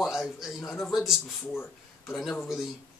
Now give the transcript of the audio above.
And I've read this before, but I never really